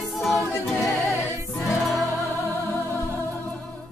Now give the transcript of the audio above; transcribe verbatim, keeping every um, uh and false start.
Гнеться.